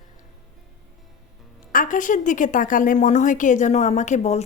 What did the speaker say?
আকাশের দিকে তাকালে মনে হয় কে যেন আমাকে বলছে।